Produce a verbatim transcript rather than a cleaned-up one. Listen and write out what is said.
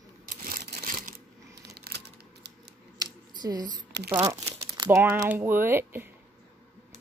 This is burnt barnwood.